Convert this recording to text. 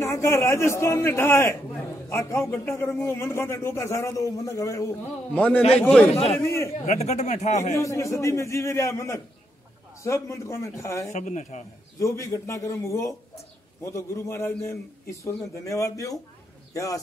आखा राजस्थान ने ठा है। आ काऊ घटनाक्रम हुओ, मनखों ने डोका सारा तो वो मनख हवे वो माने नहीं कोई। माने नहीं है। घट घट में ठा है। 21वीं सदी में जीवे रिया मनख, सब मनखों ने ठा है। सब ने ठा है। जो भी घटनाक्रम हुओ, वो तो गुरु महाराज ने, ईश्वर ने धन्यवाद दूं कि आ